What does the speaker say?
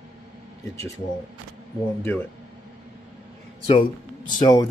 It just won't do it. So.